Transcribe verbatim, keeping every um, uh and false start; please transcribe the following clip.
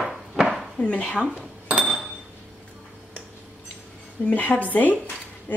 الملحة الملحة بزايد.